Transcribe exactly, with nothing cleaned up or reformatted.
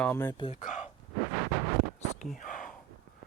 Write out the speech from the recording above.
Pyk. Ski.